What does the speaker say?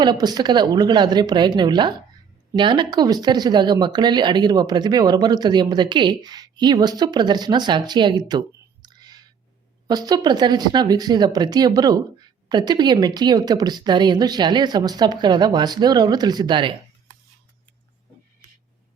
ಕೇವಲ ಪುಸ್ತಕದ ಹುಳುಗಳಾದರೆ ಪ್ರಯೋಜನವಿಲ್ಲ, ಜ್ಞಾನಕ್ಕೂ ವಿಸ್ತರಿಸಿದಾಗ ಮಕ್ಕಳಲ್ಲಿ ಅಡಗಿರುವ ಪ್ರತಿಭೆ ಹೊರಬರುತ್ತದೆ ಎಂಬುದಕ್ಕೆ ಈ ವಸ್ತು ಪ್ರದರ್ಶನ ಸಾಕ್ಷಿಯಾಗಿತ್ತು. ವಸ್ತು ಪ್ರದರ್ಶನ ವೀಕ್ಷಿಸಿದ ಪ್ರತಿಯೊಬ್ಬರೂ ಪ್ರತಿಭೆಗೆ ಮೆಚ್ಚುಗೆ ವ್ಯಕ್ತಪಡಿಸಿದ್ದಾರೆ ಎಂದು ಶಾಲೆಯ ಸಂಸ್ಥಾಪಕರಾದ ವಾಸುದೇವರವರು ತಿಳಿಸಿದ್ದಾರೆ.